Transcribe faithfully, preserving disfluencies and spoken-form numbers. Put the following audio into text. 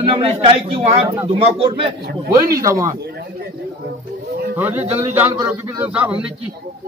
हमने स्ट्राइक की वहाँ धुमाकोट में, कोई नहीं था वहाँ। जंगली जानवरों की भी साहब हमने की।